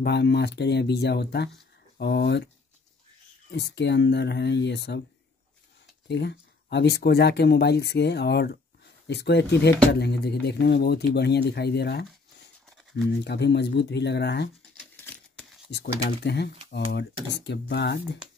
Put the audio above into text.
Master या visa होता। और इसके अंदर है ये सब, ठीक है। अब इसको जाके मोबाइल से और इसको एक्टिवेट कर लेंगे। देखिए देखने में बहुत ही बढ़िया दिखाई दे रहा है, काफ़ी मजबूत भी लग रहा है। इसको डालते हैं और इसके बाद।